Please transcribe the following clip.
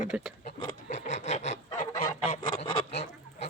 Робить.